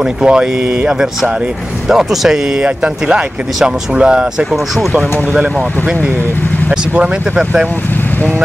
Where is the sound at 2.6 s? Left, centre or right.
Centre.